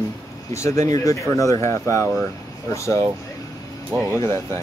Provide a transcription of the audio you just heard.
He said then you're good for another half hour or so. Whoa, look at that thing.